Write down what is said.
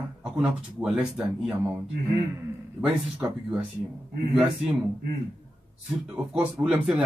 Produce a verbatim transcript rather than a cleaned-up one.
Hakuna kuchukua less than hii amount. Mhm. Bani sisi tukapigiwa simu. Kupigiwa simu. Mm. Si, of course ule msee.